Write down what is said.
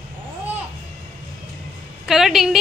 करो डिंग।